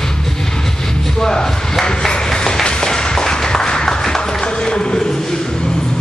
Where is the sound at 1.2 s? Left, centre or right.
Centre.